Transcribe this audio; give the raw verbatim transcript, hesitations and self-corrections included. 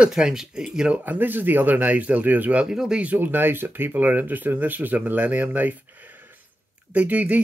Of times, you know, and this is the other knives they'll do as well. You know, these old knives that people are interested in. This was a Millennium knife. They do these.